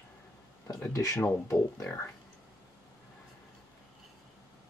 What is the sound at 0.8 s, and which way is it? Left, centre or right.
Speech, left.